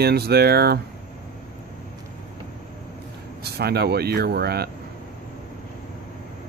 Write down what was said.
There. Let's find out what year we're at.